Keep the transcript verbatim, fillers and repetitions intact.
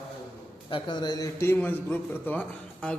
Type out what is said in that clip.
ಯಾಕಂದ್ರೆ ಇಲ್ಲಿ team wise group ಇರ್ತವೆ. ಆ.